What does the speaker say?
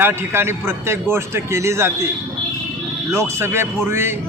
या ठिकाणी प्रत्येक गोष्ट केली जाते. लोकसभेपूर्वी.